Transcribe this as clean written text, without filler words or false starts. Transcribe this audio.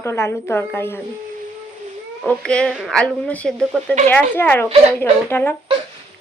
পটল আলুর তরকারি হবে। ওকে আলুগুলো সেদ্ধ করতে দেওয়া আছে, আর ওকে ওই যে উঠালাম।